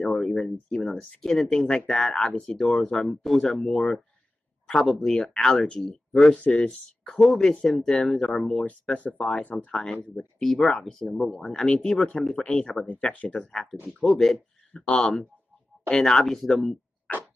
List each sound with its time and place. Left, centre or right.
0.0 s speech: centre
6.3 s speech: left
7.2 s speech: centre
8.9 s speech: left
10.4 s speech: centre
12.9 s speech: left
13.5 s speech: centre